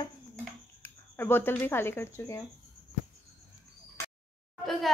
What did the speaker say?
और बोतल भी खाली कर चुके हैं। तो।